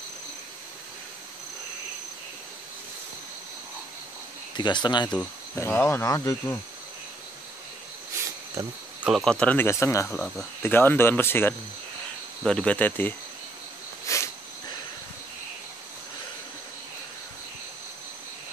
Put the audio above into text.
3,5 itu kayaknya. Oh, nah ada itu. Kan kalau kotoran 3,5, kalau apa? 3 on dengan bersih kan? Udah di BTT.